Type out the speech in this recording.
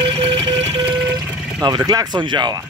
Nawet klakson działa.